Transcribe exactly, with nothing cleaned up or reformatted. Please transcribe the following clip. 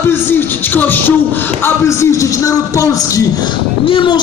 Aby zniszczyć Kościół, aby zniszczyć naród polski. Nie